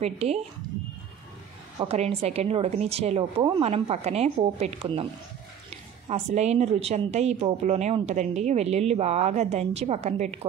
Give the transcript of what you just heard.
పెట్టి ఒక 2 సెకండ్లు ఉడకనిచ్చేలోపు మనం పక్కనే పోపు పెట్టుకుందాం. అసలైన రుచి అంతా ఈ పోపులోనే ఉంటుందండి. వెల్లుల్లి బాగా దంచి పక్కన పెట్టుకో.